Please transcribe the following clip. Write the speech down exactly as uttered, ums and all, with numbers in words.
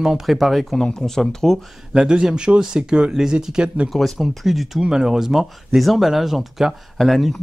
Préparé qu'on en consomme trop. La deuxième chose, c'est que les étiquettes ne correspondent plus du tout, malheureusement, les emballages en tout cas, à la